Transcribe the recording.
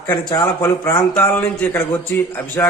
అక్కడ చాలా పలు ప్రాంతాల నుంచి ఇక్కడికి వచ్చి అభిషేకం.